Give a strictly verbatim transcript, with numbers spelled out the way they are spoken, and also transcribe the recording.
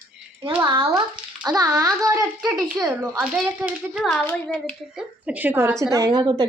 പിന്നെ വാവ അത് ആകെ ഒരൊറ്റ ഡിഷേ ഉള്ളൂ. അതൊക്കെ എടുത്തിട്ട് വാവ ഇതെടുത്തിട്ട്. പക്ഷെ കുറച്ച് തേങ്ങാ കൊത്തൊക്കെ.